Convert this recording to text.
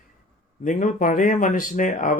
നിങ്ങൾ പഴയ മനുഷ്യനെ.